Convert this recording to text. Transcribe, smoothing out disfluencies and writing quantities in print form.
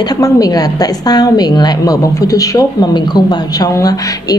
Thắc mắc mình là tại sao mình lại mở bằng Photoshop mà mình không vào trong.